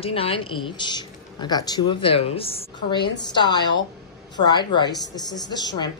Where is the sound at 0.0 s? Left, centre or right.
Left.